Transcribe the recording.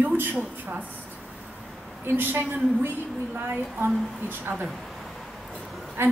Mutual trust. In Schengen, we rely on each other. And